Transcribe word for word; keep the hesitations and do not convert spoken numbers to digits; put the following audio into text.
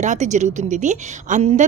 జరుగుతుంది ఇది. అందరూ.